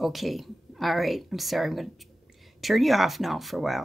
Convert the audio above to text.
Okay, all right. I'm sorry. I'm going to turn you off now for a while.